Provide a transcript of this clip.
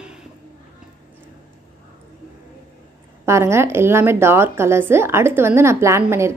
பாருங்கள், எல்லாமே dark colours. அடுத்து வந்து நான் பிளான் பண்ணியிருக்கேன்.